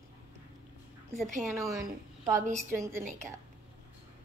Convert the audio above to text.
the panel and Bobby's doing the makeup.